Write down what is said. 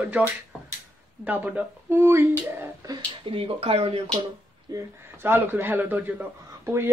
Josh, Dabba. Oh yeah. And then you got Kyoni and Connor. Yeah. So I look hella dodgy now. But yeah.